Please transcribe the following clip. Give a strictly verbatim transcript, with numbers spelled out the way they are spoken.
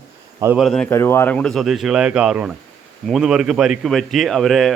അതുപോലെ തന്നെ കരുവാരക്കുണ്ട് സ്വദേശികളായ കാറുമാണ്. മൂന്ന് പേർക്ക് പരിക്ക് പറ്റി അവരെ.